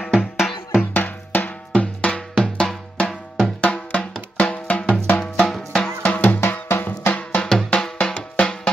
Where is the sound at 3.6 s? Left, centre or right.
Left.